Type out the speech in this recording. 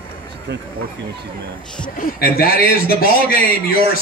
She turns porky when she's mad. And that is the ball game. Your